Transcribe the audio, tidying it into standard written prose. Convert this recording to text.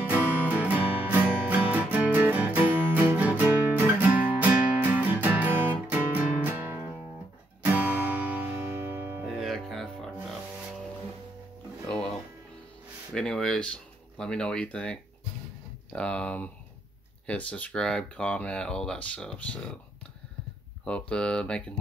Yeah, I kind of fucked up. Oh well. Anyways, let me know what you think. Hit subscribe, comment, all that stuff. So, hope to make